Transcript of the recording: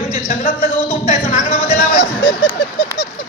म्हणजे जंगलातलं गवत उपटायचं आणि अंगणामध्ये लावायचं.